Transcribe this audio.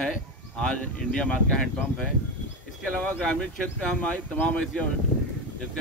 है। आज India mark का हैंडपंप है। इसके अलावा ग्रामीण क्षेत्र में हमारी तमाम ऐसी जैसे।